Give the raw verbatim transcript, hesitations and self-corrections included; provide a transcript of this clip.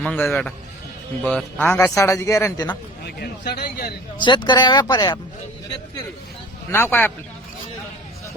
मंगळवेढा. बर, अंगा साडाची गॅरंटी ना? शेतकरी आहे, व्यापारी आहे आपण? नाव काय आपलं?